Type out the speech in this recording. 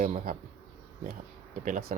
มครับ เนี่ยครับจะเป็นลักษณะ